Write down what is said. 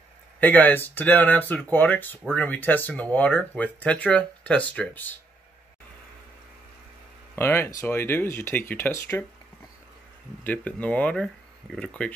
Hey guys, today on Absolute Aquatics, we're going to be testing the water with Tetra test strips. Alright, so all you do is you take your test strip, dip it in the water, give it a quick